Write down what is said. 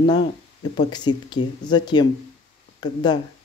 На эпоксидке. Затем, когда